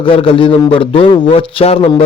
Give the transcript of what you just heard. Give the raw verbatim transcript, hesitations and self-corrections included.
नगर गल्ली नंबर दोन व चार नंबर.